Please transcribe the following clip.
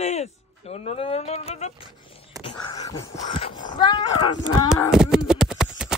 This. No, no, no, no, no, no, no.